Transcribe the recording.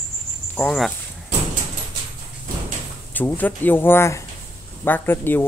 Con ạ, chú rất yêu hoa, bác rất yêu.